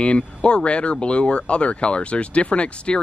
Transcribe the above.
Or red or blue or other colors. There's different exterior.